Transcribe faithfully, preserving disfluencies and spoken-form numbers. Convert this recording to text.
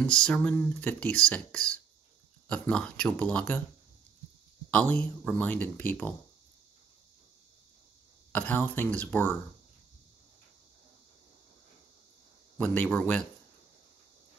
In Sermon fifty-six of Nahj al-Balagha, Ali reminded people of how things were when they were with